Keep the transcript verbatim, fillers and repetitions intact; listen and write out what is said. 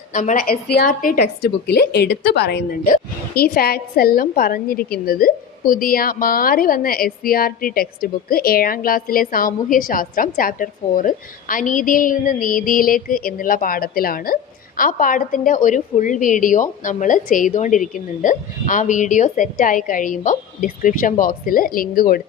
നമ്മളെ S C R T text ബുക്കിൽ എടുത്തു പറയുന്നുണ്ട്. ഈ ഫാക്ട്സ് എല്ലാം പറഞ്ഞിരിക്കുന്നത് പുതിയ മാറി വന്ന S C R T text book ഏഴാം ക്ലാസ്സിലെ സാമൂഹ്യശാസ്ത്രം ചാപ്റ്റർ ഫോറ് അനീതിയിൽ നിന്ന് നീതിയിലേക്ക് എന്നുള്ള പാഠത്തിലാണ്. ആ പാഠത്തിന്റെ ഒരു ഫുൾ വീഡിയോ നമ്മൾ ചെയ്തുകൊണ്ടിരിക്കുന്നുണ്ട്. ആ വീഡിയോ സെറ്റായി കഴിയുമ്പം ഡിസ്ക്രിപ്ഷൻ ബോക്സിൽ ലിങ്ക് കൊടുത്ത്.